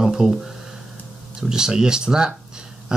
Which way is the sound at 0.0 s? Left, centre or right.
Centre.